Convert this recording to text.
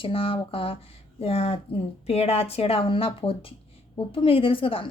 ఒక పీడ చీడ ఉన్నా పోద్ది. ఉప్పు మీకు తెలుసు కదా.